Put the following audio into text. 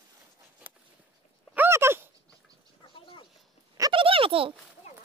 Oh, apa? Apa dia bilang aja?